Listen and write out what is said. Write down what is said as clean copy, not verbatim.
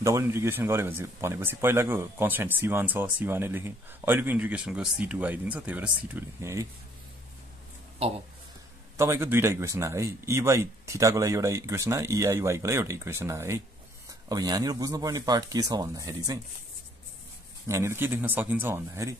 Double integration गरेपछि भनेपछि पहिलाको कन्सट्यान्ट C1 छ, C1 लेखेँ, अहिलेको इन्टिग्रेसनको C2 आइदिन्छ, त्यही भएर C2 लेखेँ है। अब तपाईँको दुईटा इक्वेसन आयो है, ई बाई थिटाको लागि एउटा इक्वेसन आयो, EIY को लागि एउटा इक्वेसन आयो है। अब यहाँनिर बुझ्नुपर्ने पार्ट के छ भन्दाखेरि चाहिँ यहाँनिर के देख्न सकिन्छ भन्दाखेरि।